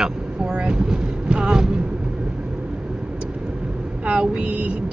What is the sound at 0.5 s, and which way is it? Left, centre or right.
Speech, centre.